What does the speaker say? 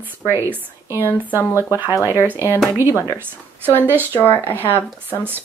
Sprays and some liquid highlighters and my beauty blenders. So in this drawer I have some